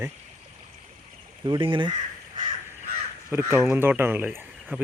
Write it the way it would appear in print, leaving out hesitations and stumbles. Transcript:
ഇവിടെ ഇങ്ങനെ ഒരു കവുങ്ങും തോട്ടമാണുള്ളത്. അപ്പോൾ